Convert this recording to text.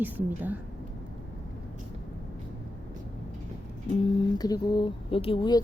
있습니다. 그리고 여기 위에.